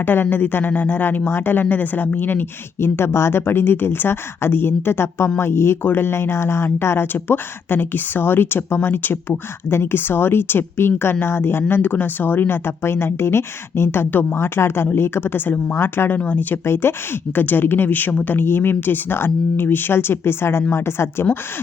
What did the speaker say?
మాటలన్నది తన ననరాని మాటలన్నది అసలు ఆ మీనని ఎంత బాధపడింది తెలుసా? అది ఎంత తప్పమ్మా, ఏ కోడలనైనా అలా అంటారా చెప్పు. తనకి సారీ చెప్పమని చెప్పు. దానికి సారీ చెప్పి ఇంకా నాది అన్నందుకు నా సారీ నా తప్పైందంటేనే నేను తనతో మాట్లాడతాను, లేకపోతే అసలు మాట్లాడను అని చెప్పైతే ఇంకా జరిగిన విషయము తను ఏమేం చేసిందో అన్ని విషయాలు చెప్పేశాడనమాట సత్యము.